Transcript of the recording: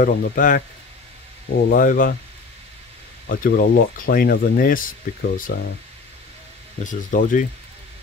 On the back, all over. I do it a lot cleaner than this because this is dodgy.